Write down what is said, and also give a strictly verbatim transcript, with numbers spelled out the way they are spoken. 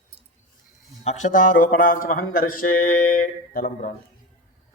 అక్షతారోపణాంచమహం కరిష్యే. తలంబ్రాలు.